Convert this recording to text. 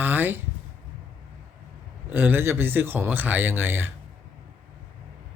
าย แล้วจะไปซื้อของมาขายยังไงอะ